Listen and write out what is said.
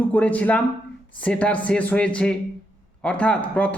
করেছিলাম সেটার শেষ হয়েছে, অর্থাৎ প্রথম।